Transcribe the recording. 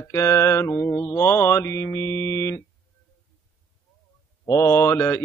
كَانُوا ظَالِمِينَ. قَالَ.